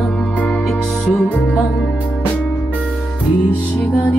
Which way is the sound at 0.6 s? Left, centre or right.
Centre.